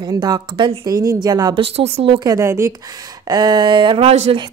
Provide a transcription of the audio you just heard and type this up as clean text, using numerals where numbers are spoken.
عندها قبل العينين ديالها باش توصل له كذلك. الراجل.